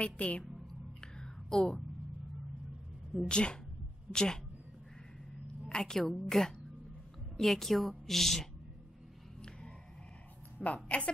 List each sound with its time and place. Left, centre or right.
0.0 s a woman's voice: left
1.0 s a sound: centre
3.3 s a woman's voice: centre
5.7 s a woman's voice: centre
10.6 s a woman's voice: left